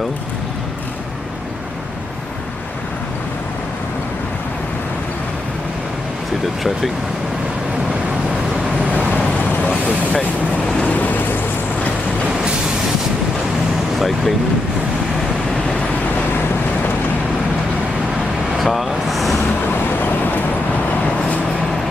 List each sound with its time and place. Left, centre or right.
8.9 s vehicle: left
13.9 s speech: centre
18.6 s vehicle: centre